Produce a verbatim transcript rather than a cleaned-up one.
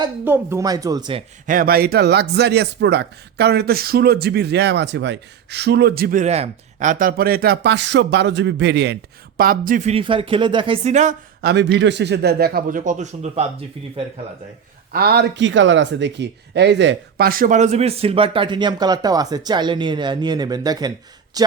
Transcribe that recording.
একদম ধুমায় চলছে। হ্যাঁ ভাই, এটা লাক্সারিয়াস প্রোডাক্ট, কারণ এটা ষোলো জিবি র্যাম আছে ভাই, ষোলো জিবি র্যাম। আর তারপরে এটা পাঁচশো বারো GB variant. PUBG free fire খেলে দেখাইছি না, আমি ভিডিও শেষে দে- দেখাবো যে কত সুন্দর PUBG free fire খেলা যায়। আর কি কালার আছে দেখি। এই যে পাঁচশো বারো জিবির সিলভার টাইটেনিয়াম কালারটাও আছে, চাইলে নিয়ে নিয়ে নেবেন। দেখেন।